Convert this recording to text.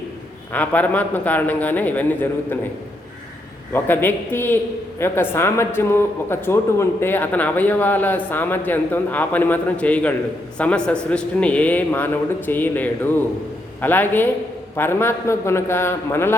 ఆ పరమాత్మ కారణంగానే ఇవన్నీ జరుగుతున్నాయి. ఒక వ్యక్తి యొక్క సామర్థ్యము ఒక చోటు ఉంటే అతని అవయవాల సామర్థ్యం ఎంత ఉందో ఆ పని మాత్రం చేయగలడు. సమస్త సృష్టిని ఏ మానవుడు చేయలేడు. అలాగే పరమాత్మ కనుక మనలా.